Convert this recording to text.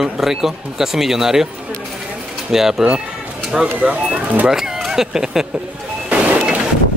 Rico, casi millonario. Yeah, bro. Broke, bro. Broke.